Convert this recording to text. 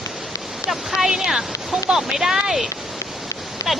กับใครเนี่ยคงบอกไม่ได้ แต่